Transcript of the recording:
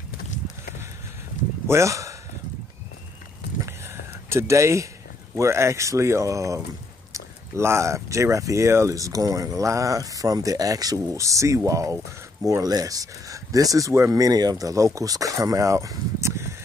Well, today we're actually live. J. Raphael is going live from the actual seawall, more or less. This is where many of the locals come out.